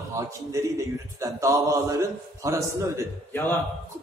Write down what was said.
Hakimleriyle yürütülen davaların parasını ödedim. Yalan.